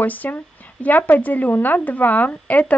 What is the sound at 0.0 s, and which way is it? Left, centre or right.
Speech, left.